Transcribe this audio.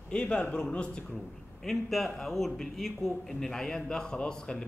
إيه بقى ال prognostic role؟ إمتى أقول بالايكو ان العيان ده خلاص خلي.